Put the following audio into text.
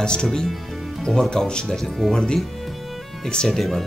Has to be over couch, that is over the X-ray table.